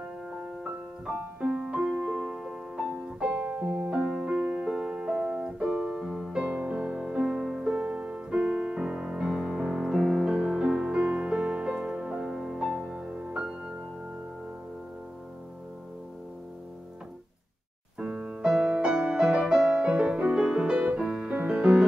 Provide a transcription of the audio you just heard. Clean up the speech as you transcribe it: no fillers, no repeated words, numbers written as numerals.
(no speech)